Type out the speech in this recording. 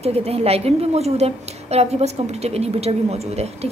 क्या कहते हैं, लाइगेंड भी मौजूद है और आपके पास कॉम्पिटिटिव इनहिबिटर भी मौजूद है, ठीक।